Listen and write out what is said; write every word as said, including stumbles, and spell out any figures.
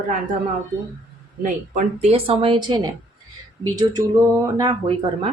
રાંધવામાં આવતું નહીં. પણ તે સમયે છે ને બીજો ચૂલો ના હોય ઘરમાં.